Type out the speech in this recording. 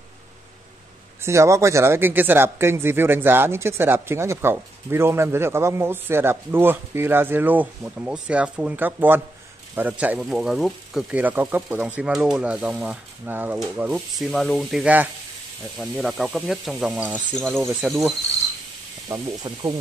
Xin chào bác, quay trở lại với kênh Kiên Xe Đạp, kênh review đánh giá những chiếc xe đạp chính hãng nhập khẩu. Video hôm nay em giới thiệu các bác mẫu xe đạp đua Pinarello, một mẫu xe full carbon và được chạy một bộ group cực kỳ là cao cấp của dòng Shimano, là bộ group Shimano Ultegra. Đấy, gần như là cao cấp nhất trong dòng Shimano về xe đua. Toàn bộ phần khung.